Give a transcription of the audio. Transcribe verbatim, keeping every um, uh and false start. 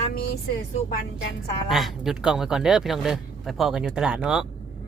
มีสื่อสุบรรณจันสารา อ่ะหยุดกล้องไปก่อนเด้อพี่น้องเด้อไปพอกันอยู่ตลาดเนาะ